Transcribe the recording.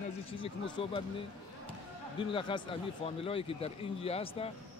از این چیزی که ما صحبت نی، بالاخص امی فامیلایی که در اینجا هسته.